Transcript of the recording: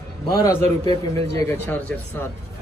12,000 रुपये पे मिल जाएगा चार्जर साथ।